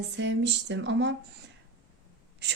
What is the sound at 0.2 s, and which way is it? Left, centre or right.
Speech, right.